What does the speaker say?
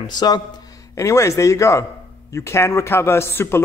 So anyways, there you go. You can recover super